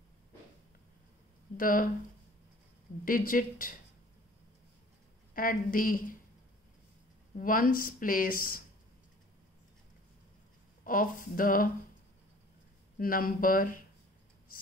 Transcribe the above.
The digit at the ones place of the number.